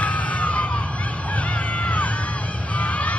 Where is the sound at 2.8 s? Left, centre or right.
Left.